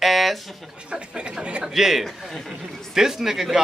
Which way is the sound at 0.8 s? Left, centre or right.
Centre.